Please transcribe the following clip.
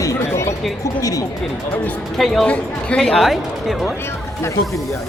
코끼리. 코끼리. K O K I K O. Yeah, 코끼리. Yeah.